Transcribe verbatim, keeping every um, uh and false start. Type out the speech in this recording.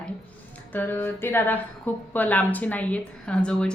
आहे. तर ते दादा खूप लांबचे नाही आहेत, जवळचे.